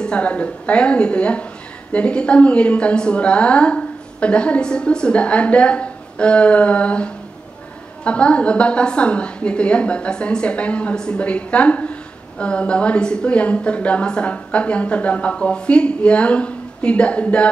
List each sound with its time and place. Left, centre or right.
0.0 s a woman's voice: centre